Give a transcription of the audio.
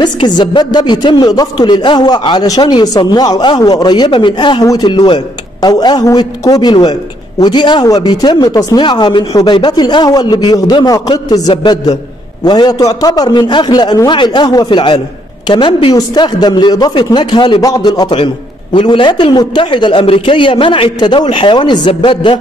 مسك الزباد ده بيتم إضافته للقهوة علشان يصنعوا قهوة قريبة من قهوة اللواك أو قهوة كوبي لواك، ودي قهوة بيتم تصنيعها من حبيبات القهوة اللي بيهضمها قط الزباد ده، وهي تعتبر من أغلى أنواع القهوة في العالم. كمان بيستخدم لإضافة نكهة لبعض الأطعمة. والولايات المتحدة الأمريكية منعت تداول حيوان الزباد ده.